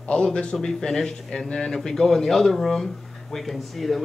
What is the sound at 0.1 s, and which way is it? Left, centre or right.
A man's voice, left.